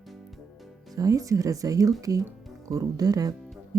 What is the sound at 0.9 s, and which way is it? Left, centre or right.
Speech, centre.